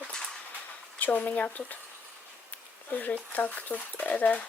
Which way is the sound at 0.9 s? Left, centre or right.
Left.